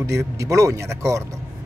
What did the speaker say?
di Bologna, d'accordo.